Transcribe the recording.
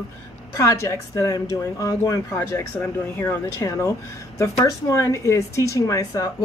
Projects that I'm doing, ongoing projects that I'm doing here on the channel. The first one is teaching myself.